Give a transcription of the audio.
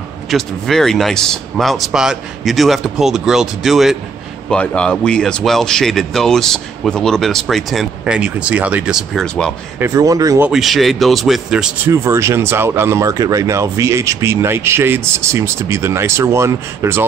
Just a very nice mount spot. You do have to pull the grill to do it, but we as well shaded those with a little bit of spray tint, and you can see how they disappear as well. If you're wondering what we shade those with, there's two versions out on the market right now. VHB Night Shades seems to be the nicer one. There's